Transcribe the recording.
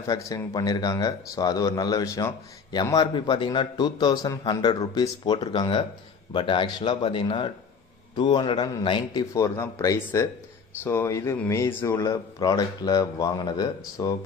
Manufacturing பண்ணியிருக்காங்க. So அது ஒரு நல்ல விஷயம். எம்ஆர்பி பார்த்தீங்கன்னா 2100 ருபீஸ் போட்டிருக்காங்க. பட் ஆக்சுவலாக பார்த்தீங்கன்னா 294 தான் ப்ரைஸு. ஸோ இது மீஷோவில் ப்ராடக்டில் வாங்கினது. ஸோ.